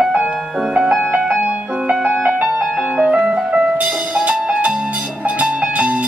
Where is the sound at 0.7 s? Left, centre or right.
Right.